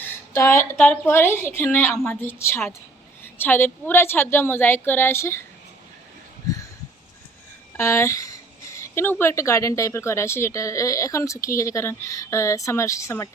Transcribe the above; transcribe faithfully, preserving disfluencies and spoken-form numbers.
তার তারপরে এখানে আমাদের ছাদ, ছাদে পুরা ছাদটা মোজাইক করা আছে। আর এখানে উপরে একটা গার্ডেন টাইপের করা আছে, যেটা এখন শুকিয়ে গেছে, কারণ সামার সামার।